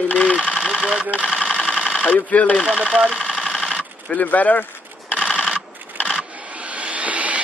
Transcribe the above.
Liz. Look gorgeous. How you feeling? On the party? Feeling better?